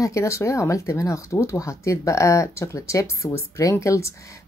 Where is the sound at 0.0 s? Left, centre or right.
Left.